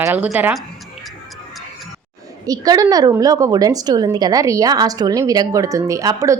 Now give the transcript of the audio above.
చెప్పగలుగుతారా? ఇక్కడున్న రూమ్లో ఒక వుడెన్ స్టూల్ ఉంది కదా, రియా ఆ స్టూల్ని విరగ్గొడుతుంది. అప్పుడు